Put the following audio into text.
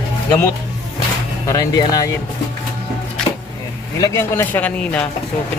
Gamot para hindi anayin. Ayan. Nilagyan ko na siya kanina. So